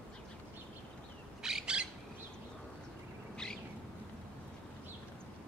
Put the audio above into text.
(no speech)